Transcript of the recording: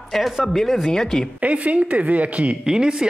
essa belezinha aqui. Enfim, TV aqui inicial.